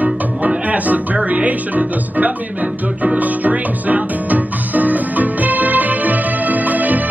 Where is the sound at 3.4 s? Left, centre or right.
Right.